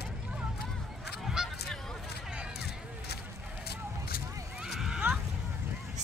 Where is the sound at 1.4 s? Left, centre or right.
Centre.